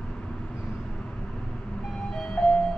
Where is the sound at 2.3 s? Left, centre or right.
Centre.